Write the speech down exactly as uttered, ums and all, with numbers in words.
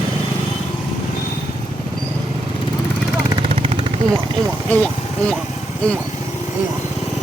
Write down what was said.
Uma Uma Uma Uma Uma Uma.